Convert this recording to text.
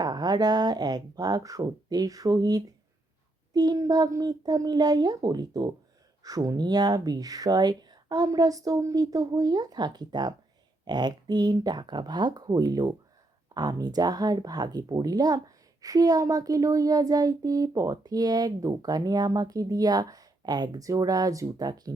তাহারা এক ভাগ সত্যের সহিত তিন ভাগ মিথ্যা মিলাইয়া বলিত। শুনিয়া বিস্ময় আমরা স্তম্ভিত হইয়া থাকিতাম। একদিন টাকা ভাগ হইল। আমি যাহার ভাগে পড়িলাম সে আমাকে লইয়া যাইতে পথে এক দোকানে আমাকে দিয়া এক জোড়া জুতা।